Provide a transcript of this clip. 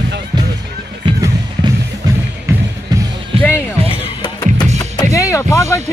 Daniel. Hey Daniel, talk like.